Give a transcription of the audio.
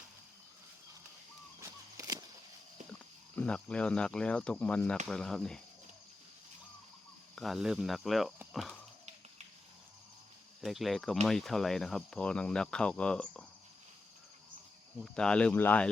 หนักแล้ว หนักแล้ว ตกมันหนักแล้วนะครับนี่ การเริ่มหนักแล้ว แรกๆ ก็ไม่เท่าไหร่นะครับ พอหนักๆ เข้าก็ หูตาเริ่มลาย